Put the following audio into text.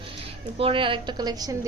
এরপরে আরেকটা কালেকশন।